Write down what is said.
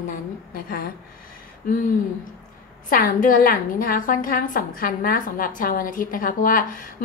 นั้นนะคะ3 เดือนหลังนี้นะคะ ค่อนข้างสำคัญมากสำหรับชาววันอาทิตย์นะคะ เพราะว่า